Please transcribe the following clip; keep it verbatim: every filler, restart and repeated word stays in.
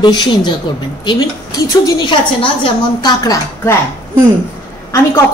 বেশি এনজয় করবেন। ইভেন কিছু জিনিস আছে না, যেমন কাঁকড়া, ক্র্যাব, হুম আমি কখনো।